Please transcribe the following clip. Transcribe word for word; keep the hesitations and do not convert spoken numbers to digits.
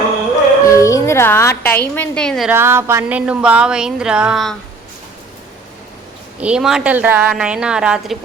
ఏందిరా టైం ఎంత అయిందిరా? పన్నెండు బావ అయిందిరా. ఏ మాటలు రా నాయనా రాత్రి.